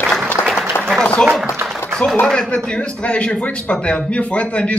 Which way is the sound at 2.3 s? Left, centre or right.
Centre.